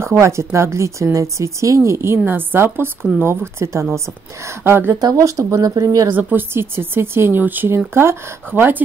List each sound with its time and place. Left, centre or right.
0.0 s speech: right
5.1 s speech: right
6.0 s speech: right